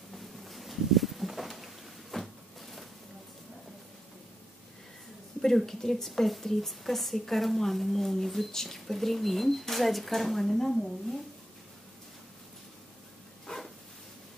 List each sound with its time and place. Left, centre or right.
0.1 s a sound: centre
5.7 s a woman's voice: centre
13.5 s dog: centre